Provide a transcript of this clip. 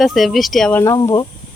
বৃষ্টি আবার নামবো।